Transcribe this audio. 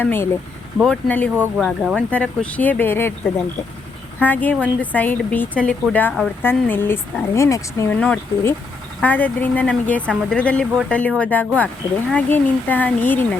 ಮೇಲೆ ಬೋಟ್ನಲ್ಲಿ ಹೋಗುವಾಗ ಒಂಥರ ಖುಷಿಯೇ ಬೇರೆ ಇರ್ತದಂತೆ. ಹಾಗೆ ಒಂದು ಸೈಡ್ ಬೀಚಲ್ಲಿ ಕೂಡ ಅವ್ರು ತಂದು ನಿಲ್ಲಿಸ್ತಾರೆ. ನೆಕ್ಸ್ಟ್ ನೀವು ನೋಡ್ತೀರಿ. ಆದದ್ರಿಂದ ನಮಗೆ ಸಮುದ್ರದಲ್ಲಿ ಬೋಟಲ್ಲಿ ಹೋದಾಗೂ ಆಗ್ತದೆ. ಹಾಗೆ ನಿಂತಹ ನೀರಿನಲ್ಲಿ.